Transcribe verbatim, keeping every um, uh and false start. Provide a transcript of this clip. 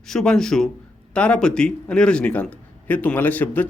शुभांशू, तारापती आणि रजनीकांत हे तुम्हाला शब्द.